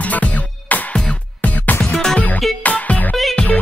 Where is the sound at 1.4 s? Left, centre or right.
Left.